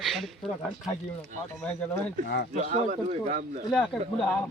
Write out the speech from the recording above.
થોડોક હરખા જેવડો પાટો બાંધેલો હોય ને. એટલે આ કઈ ભૂલા.